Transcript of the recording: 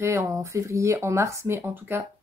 En février, en mars, mais en tout cas